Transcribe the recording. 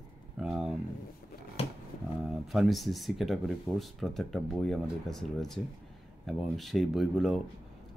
Pharmacy C category course, প্রত্যেকটা বই আমাদের কাছে রয়েছে এবং সেই বইগুলো।